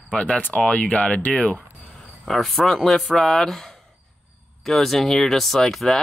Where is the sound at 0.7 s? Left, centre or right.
Left.